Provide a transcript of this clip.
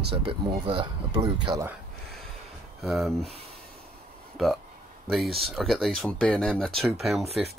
So a bit more of a blue colour. But these, I get these from B&M, they're £2.50.